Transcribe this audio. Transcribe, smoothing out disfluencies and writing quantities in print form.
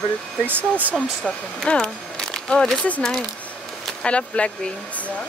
But they sell some stuff in here. Oh. Oh, this is nice. I love black beans. Yeah.